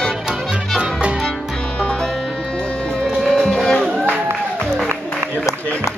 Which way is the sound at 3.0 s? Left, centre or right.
Centre.